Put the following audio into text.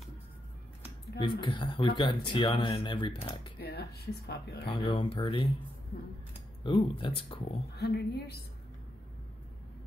We've got Tiana in every pack. Yeah, she's popular. Pongo and Purdy. Ooh, that's cool. 100 years.